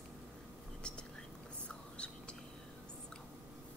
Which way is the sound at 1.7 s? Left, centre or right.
Centre.